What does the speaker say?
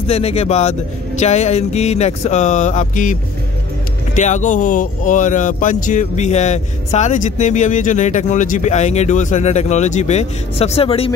देने के बाद चाहे इनकी नेक्स्ट आपकी टियागो हो और पंच भी है, सारे जितने भी अभी जो नई टेक्नोलॉजी पे आएंगे dual cylinder technology पे, सबसे बड़ी।